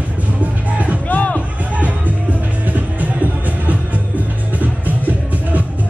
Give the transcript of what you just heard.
Go!